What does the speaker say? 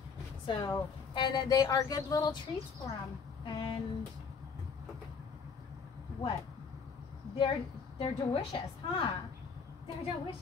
So, and they are good little treats for them. And what? They're delicious, huh? They're delicious.